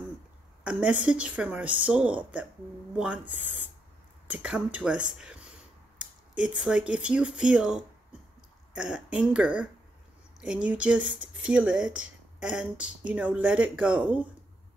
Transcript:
A message from our soul that wants to come to us. It's like if you feel anger and you just feel it and, you know, let it go.